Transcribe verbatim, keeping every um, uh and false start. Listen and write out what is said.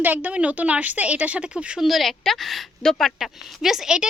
একদমই নতুন আসছে। এটার সাথে খুব সুন্দর একটা দোপাট্টা। বেশ, এটা।